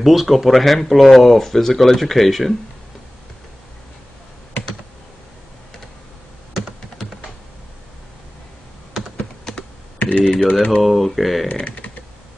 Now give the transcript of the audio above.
Busco, por ejemplo, Physical Education. Y yo dejo que